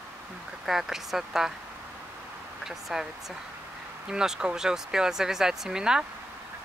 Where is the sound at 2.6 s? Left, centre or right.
Centre.